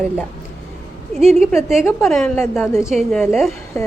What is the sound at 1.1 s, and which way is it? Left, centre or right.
Speech, right.